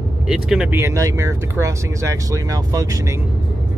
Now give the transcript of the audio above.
It's going to be a nightmare if the crossing is actually malfunctioning.